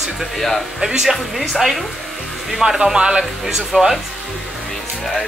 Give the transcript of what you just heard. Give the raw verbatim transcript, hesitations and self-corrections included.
Zitten. Ja. En wie is echt het minst ijdel? Wie maakt het allemaal eigenlijk niet zoveel uit? Het minst.